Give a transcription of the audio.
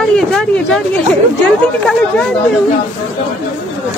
रही है, जा रही है, जा रही है, जल्दी निकालो, जा रही है।